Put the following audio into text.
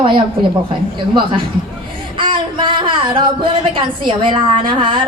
ไว้อย่าบอกใคร เดี๋ยวเพิ่งบอกค่ะ อ่ะมาค่ะ เราเพื่อไม่เป็นการเสียเวลานะคะ